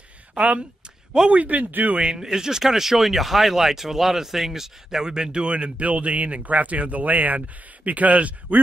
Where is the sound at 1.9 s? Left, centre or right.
Centre.